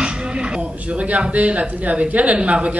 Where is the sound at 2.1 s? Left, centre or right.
Right.